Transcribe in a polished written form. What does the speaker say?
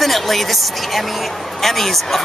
Definitely, this is the Emmys of